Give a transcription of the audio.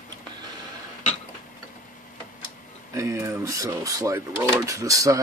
And so slide the roller to the side.